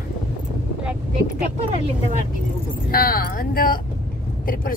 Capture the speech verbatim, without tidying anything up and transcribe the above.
ಹಾ, ಒಂದು ತ್ರಿಪುರ.